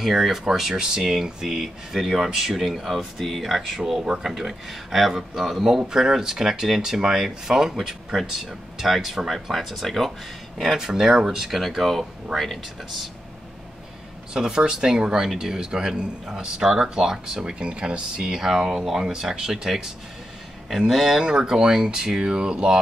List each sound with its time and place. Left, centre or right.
0.0 s speech: centre
3.8 s speech: centre
9.1 s speech: centre
9.5 s speech: centre
10.8 s speech: centre
11.5 s speech: centre
14.3 s speech: centre
18.2 s speech: centre
20.9 s speech: centre
21.2 s speech: centre